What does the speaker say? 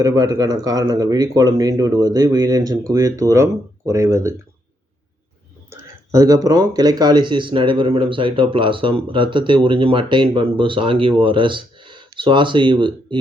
குறைபாட்டிற்கான காரணங்கள் விழிக்கோளம் நீண்டு விடுவது, விழிலென்ஸின் குவியத்தூரம் குறைவது. அதுக்கப்புறம் கிளைக்காலிசிஸ் நடைபெறும் இடம் சைட்டோபிளாசம், இரத்தத்தை உறிஞ்சும் அட்டையின் பண்பு சாங்கிவோரஸ், சுவாச ஈவு.